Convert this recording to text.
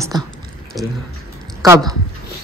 कब?